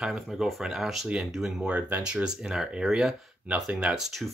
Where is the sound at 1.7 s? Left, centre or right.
Right; by 4.2 s centre.